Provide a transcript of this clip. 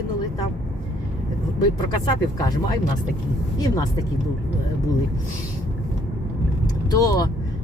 Там. Ми про кацапів кажемо, а і в нас такі були. То.